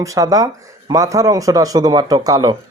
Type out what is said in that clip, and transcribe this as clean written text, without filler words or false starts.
সাদা, মাথার অংশটা শুধুমাত্র কালো।